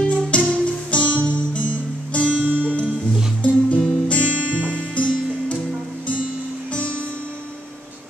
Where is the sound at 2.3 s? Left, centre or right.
Right.